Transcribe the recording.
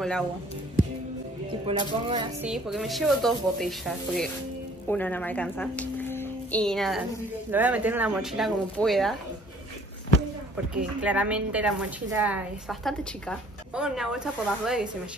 El agua. Tipo, la pongo así, porque me llevo dos botellas, porque uno no me alcanza. Y nada, lo voy a meter en la mochila como pueda, porque claramente la mochila es bastante chica. Pongo una bolsa por las dudas que se me